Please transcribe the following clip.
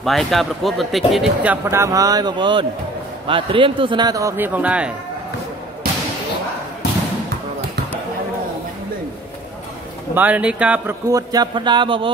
បាទការប្រកួតបន្តិចទៀតនេះចាប់ផ្ដើមហើយបងប្អូនបាទត្រៀមទស្សនាទាំងអស់គ្នាផងដែរបាទនេះការប្រកួតចាប់ផ្ដើមបងប្អូន។